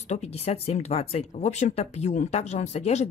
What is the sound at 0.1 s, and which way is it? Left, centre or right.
Speech, left.